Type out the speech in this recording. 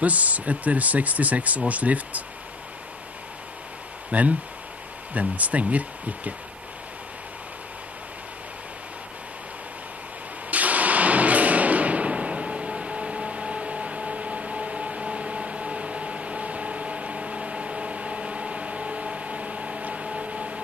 Etter 66 års drift. Men den stenger ikke.